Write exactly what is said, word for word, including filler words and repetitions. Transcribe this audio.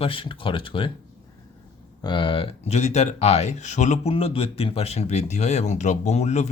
Percent খরচ করে, যদি তার আয় ষোলো পূর্ণ দুয়ের তিন পার্সেন্ট বৃদ্ধি হয় এবং দ্রব্যমূল্য।